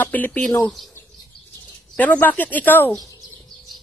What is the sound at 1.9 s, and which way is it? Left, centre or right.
A woman's voice, centre.